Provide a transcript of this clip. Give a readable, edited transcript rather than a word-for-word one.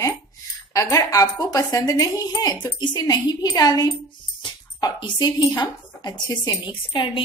अगर आपको पसंद नहीं है तो इसे नहीं भी डालें। और इसे भी हम अच्छे से मिक्स कर लेंगे।